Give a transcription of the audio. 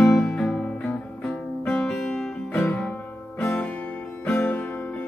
(no speech)